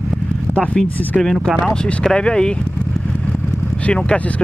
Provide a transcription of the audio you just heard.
Tá afim de se inscrever no canal? Se inscreve aí. Se não quer se inscrever